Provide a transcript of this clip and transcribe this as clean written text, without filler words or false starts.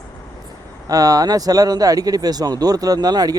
ஆனால் சிலர் வந்து அடிக்கடி பேசுவாங்க. தூரத்தில் இருந்தாலும் அடிக்கடி.